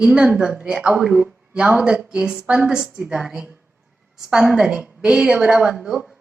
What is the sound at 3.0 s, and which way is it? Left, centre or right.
Speech, right.